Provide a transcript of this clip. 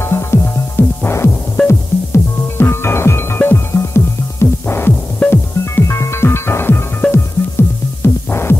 (no speech)